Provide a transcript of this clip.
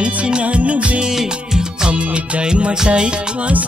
සිනා නුඹේ අම්මිටයි මටයි.